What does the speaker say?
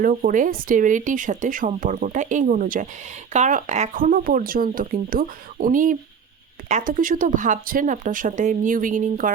করে স্টেবিলিটির সাথে সম্পর্কটা এগোনো যায়। কারণ এখনও পর্যন্ত কিন্তু উনি এত কিছু তো ভাবছেন আপনার সাথে নিউ বিগিনিং করা।